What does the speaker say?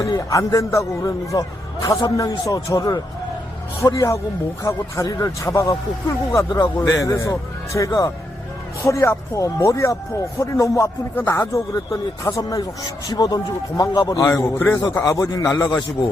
안 된다고 그러면서 5명이서 저를 허리하고 목하고 다리를 잡아갖고 끌고 가더라고요. 네네. 그래서 제가 허리 아파, 머리 아파, 허리 너무 아프니까 놔줘 그랬더니 5명이서 휙 집어던지고 도망가 버린 거거든요. 아이고, 그래서 그 아버님 날라가시고.